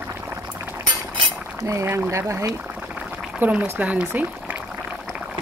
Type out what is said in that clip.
नै आं दा बाहाय गरम मस्ला होनोसै।